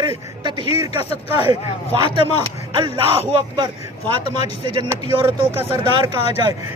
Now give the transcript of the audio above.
तत्हीर का सदका है। फातिमा, अल्लाहु अकबर, फातिमा जिसे जन्नती औरतों का सरदार कहा जाए।